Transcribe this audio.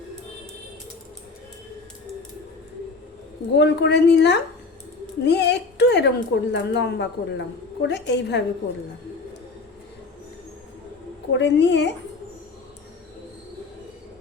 গোল করে নিলাম, নিয়ে একটু এরম করলাম, লম্বা করলাম, করে এইভাবে করলাম, করে নিয়ে।